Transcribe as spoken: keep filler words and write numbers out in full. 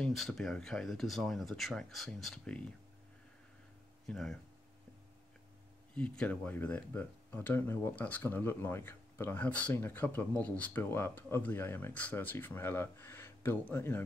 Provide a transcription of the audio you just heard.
Seems to be okay. The design of the track seems to be, you know, you'd get away with it, but I don't know what that's gonna look like. But I have seen a couple of models built up of the A M X thirty from Hella, built, you know,